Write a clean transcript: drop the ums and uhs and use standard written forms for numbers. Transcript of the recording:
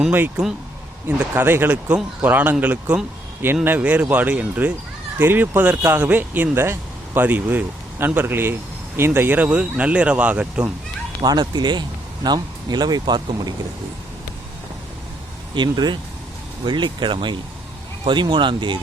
உண்மைக்கும் இந்த கதைகளுக்கும் புராணங்களுக்கும் என்ன வேறுபாடு என்று தெரிவிப்பதற்காகவே இந்த பதிவு. நண்பர்களே, இந்த இரவு நள்ளிரவாகட்டும். வானத்திலே நாம் நிலவை பார்க்க முடிகிறது. இன்று வெள்ளிக்கிழமை 13ஆம் தேதி.